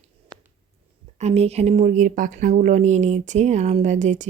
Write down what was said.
আমি এখানে মুরগির পাখনাগুলো নিয়ে নিয়েছি। আর আমরা যে